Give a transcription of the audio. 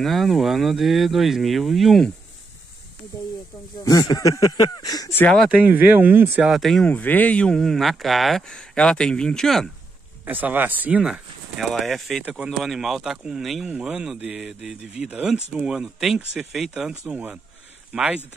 No ano de 2001. E daí, quantos anos? Se ela tem V1, se ela tem um V e um 1 na cara, ela tem 20 anos. Essa vacina, ela é feita quando o animal está com nenhum ano de vida, antes de um ano, tem que ser feita antes de um ano. Mais de